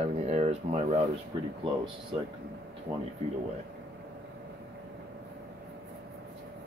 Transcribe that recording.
Have any errors, but my router's pretty close. It's like 20 feet away.